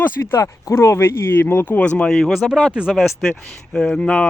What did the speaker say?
Досвіта корови, і молоковоз має його забрати, завести на.